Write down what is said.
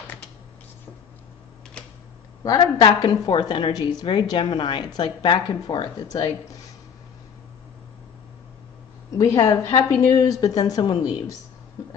A lot of back and forth energies, very Gemini. It's like back and forth. It's like we have happy news, but then someone leaves.